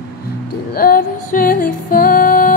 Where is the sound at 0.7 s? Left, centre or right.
Left.